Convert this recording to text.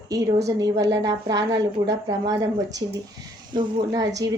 ఈరోజు నీ వల్ల నా ప్రాణాలు కూడా ప్రమాదం వచ్చింది. నువ్వు నా జీవితం.